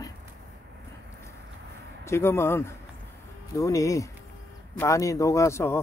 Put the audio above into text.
지금은 눈이 많이 녹아서.